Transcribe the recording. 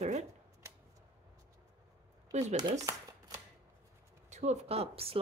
Spirit, who is with us? Two of Cups.